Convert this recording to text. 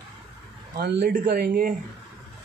अनलिड करेंगे।